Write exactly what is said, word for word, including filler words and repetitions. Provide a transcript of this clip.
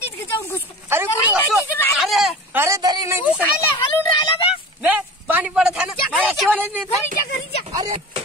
तिथे जाऊन घुस. अरे कुठे घुसू? अरे अरे दरी नाही दिसत. तू काय लय हलून राहिला बे? बे, पाणी पडत आहे ना. माझ्या शिवाय नाही. घरी जा, घरी जा. अरे.